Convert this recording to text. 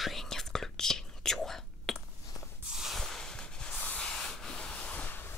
Женя, включи, ну чё?